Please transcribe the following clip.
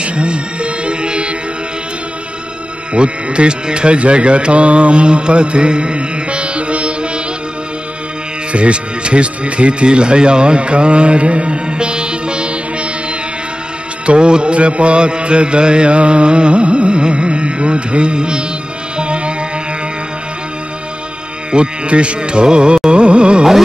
उत्तिष्ठ जगतां पते। सृष्टिस्थितिलयाकार स्तोत्रपात्रदया बुधे। उत्तिष्ठो।